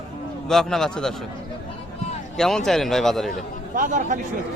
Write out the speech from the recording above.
বকনা বাচ্চা দর্শক। কেমন চাইলেন ভাই বাজার এটা? বাজার খালি।